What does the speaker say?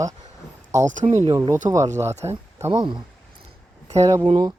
6 milyon lotu var zaten. Tamam mı? Terra bunu.